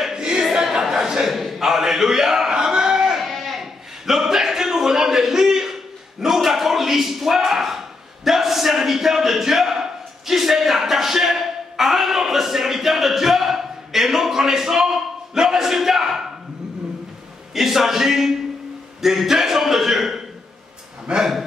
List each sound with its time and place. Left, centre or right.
0.1 s a sound: centre
3.2 s sheep: centre
4.0 s a sound: centre
6.2 s speech: centre
17.6 s a man's voice: centre
21.1 s speech: right